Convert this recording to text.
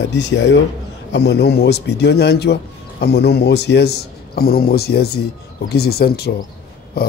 DCIO amo na omo OCPD Onyanchwa amo na omo OCS amo na omo OCS o Kisii Central.